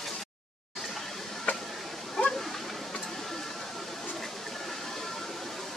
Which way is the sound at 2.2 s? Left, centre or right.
Centre.